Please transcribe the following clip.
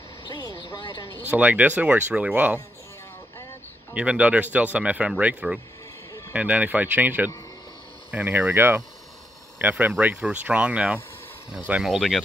So like this, it works really well, even though there's still some FM breakthrough. And then if I change it, and here we go, FM breakthrough strong now, as I'm holding it.